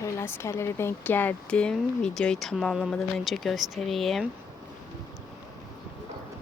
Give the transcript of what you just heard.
Şöyle askerlere denk geldim. Videoyu tamamlamadan önce göstereyim.